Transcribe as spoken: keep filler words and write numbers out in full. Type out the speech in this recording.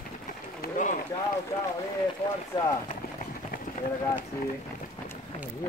Ciao, ciao, ale, forza! E ragazzi.